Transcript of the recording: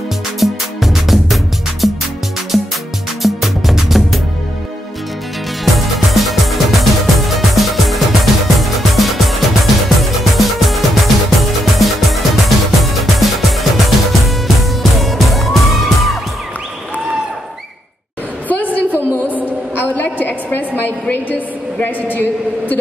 First and foremost, I would like to express my greatest gratitude to the